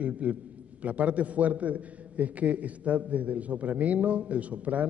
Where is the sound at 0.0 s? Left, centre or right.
Right.